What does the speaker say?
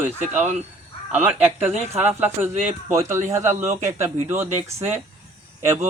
হয়েছে। কারণ আমার একটা জিনিস খারাপ লাগছে যে 45,000 লোক একটা ভিডিও দেখছে এবং।